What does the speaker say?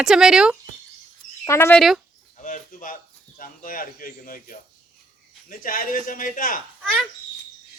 അച്ഛൻ വരൂ, കണ്ണൻ വരൂ. അവ എടുത്ത് ചന്തോയി അടുക്കി വെക്കുന്ന നോക്കിയോ. ഇന്ന് ചാരി വെച്ച മൈട്ടാ.